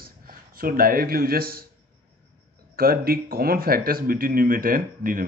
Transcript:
So directly we just cut the common factors between numerator and denominator.